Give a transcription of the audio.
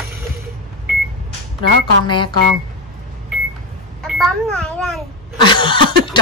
Đó, con nè con. Bấm này lên.